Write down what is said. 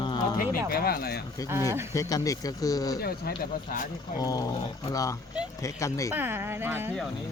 เทคนิคแปลว่าอะไรอ่ะ เทคนิคเทคนิคก็คือ จะใช้แต่ภาษาที่ค่อย อ๋อเหรอเทคนิค ป่า มา นะคะ เที่ยวนี้